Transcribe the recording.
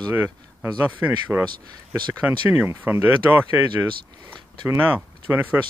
Has not finished for us. It's a continuum from the Dark Ages to now, 21st.